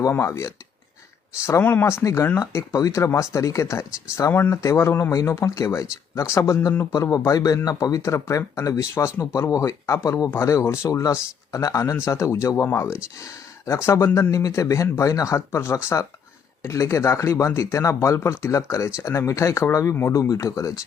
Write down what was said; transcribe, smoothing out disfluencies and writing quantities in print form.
કરવામાં આવી હતી. શ્રાવણ માસની ગણના એક પવિત્ર માસ તરીકે થાય છે. શ્રાવણના તહેવારોનો મહિનો પણ કહેવાય છે. રક્ષાબંધનનું પર્વ ભાઈ બહેનના પવિત્ર પ્રેમ અને વિશ્વાસનું પર્વ હોય આ પર્વ ભારે હર્ષોલ્લાસ અને આનંદ સાથે ઉજવવામાં આવે છે. રક્ષાબંધન નિમિત્તે બહેન ભાઈના હાથ પર રક્ષા એટલે કે રાખડી બાંધી તેના ભાલ પર તિલક કરે છે અને મીઠાઈ ખવડાવી મોઢું મીઠું કરે છે.